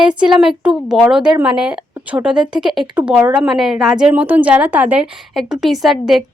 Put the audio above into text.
এসেছিলাম একটু বড়দের, মানে ছোটদের থেকে একটু বড়রা, মানে রাজের মতন যারা, তাদের একটু টি শার্ট।